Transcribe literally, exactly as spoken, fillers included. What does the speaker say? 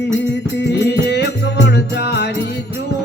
એક વણઝારી.